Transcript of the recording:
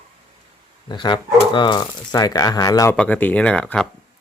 นะครับ แล้วก็ใส่กับอาหารเราปกตินี่แหละครับ